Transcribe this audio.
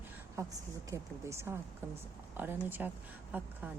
Haksızlık yapıldıysa hakkınız aranacak. Hakkani.